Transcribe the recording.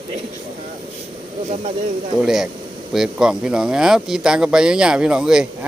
ตัวแรกเปิดกล้องพี่น้อง เอ้า ติดตามกันไปยาวๆ พี่น้องเอ้ย